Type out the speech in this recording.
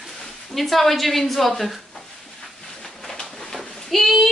Niecałe 9 zł. I